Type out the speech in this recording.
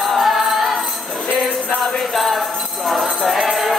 Feliz Navidad. Prospero.